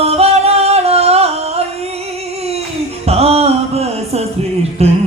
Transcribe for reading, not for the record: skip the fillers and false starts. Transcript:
താപസ ശ്രേഷ്ഠൻ.